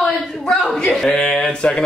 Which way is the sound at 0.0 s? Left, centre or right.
Centre.